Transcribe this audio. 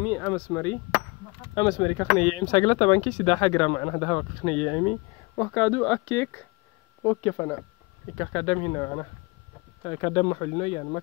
Amas mari kak neyyeqem 90 kee 3 gram maqnah dahabak kak neyyeqemi. Woh kaadu akkeek wokke fana ikkah kaddam hinna maqnah. Kaddam maculino iyyaanama.